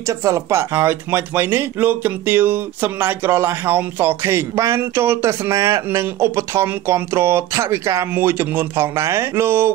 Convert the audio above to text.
ចិត្តសិល្បៈហើយថ្មីថ្មីនេះលោកជំទាវសម្ដេចក្រឡាហោមសខេងបានចូលទស្សនានិងឧបត្ថម្ភគាំទ្រថវិកាមួយចំនួនផងដែរ។ លោក